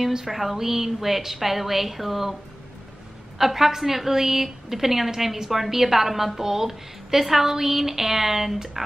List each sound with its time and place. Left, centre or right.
0.1 s a woman's voice: centre
3.3 s a woman's voice: centre